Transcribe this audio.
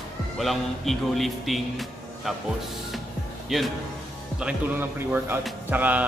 Walang ego lifting. Tapos, yun. Laking tulong ng pre-workout. Tsaka,